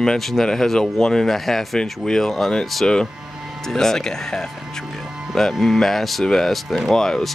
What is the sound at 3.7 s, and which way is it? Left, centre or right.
Speech, centre.